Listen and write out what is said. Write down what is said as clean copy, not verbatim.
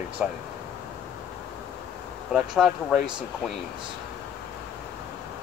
Exciting. But I tried to raise some queens.